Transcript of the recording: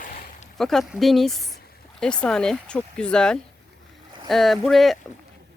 Fakat deniz efsane, çok güzel. Buraya.